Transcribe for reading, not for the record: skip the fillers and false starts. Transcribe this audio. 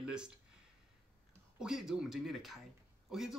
List。OK，这是我们今天的开。OK，这。